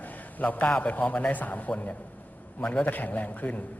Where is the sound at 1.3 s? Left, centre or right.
Left.